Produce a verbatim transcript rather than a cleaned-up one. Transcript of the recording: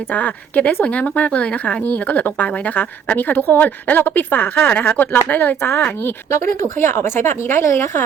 จ้าเก็บได้สวยงามมากๆเลยนะคะ นี่แล้วก็เหลือตรงปลายไว้นะคะ แบบนี้ค่ะทุกคนแล้วเราก็ปิดฝาค่ะนะคะ กดล็อกได้เลยจ้านี่เราก็ดึงถุงขยะออกมาใช้แบบนี้ได้เลยนะคะ